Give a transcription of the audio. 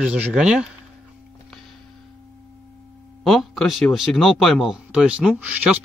Зажигание. О, красиво, сигнал поймал. То есть, ну, сейчас.